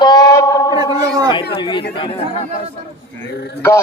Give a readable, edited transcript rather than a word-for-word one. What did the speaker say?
काही.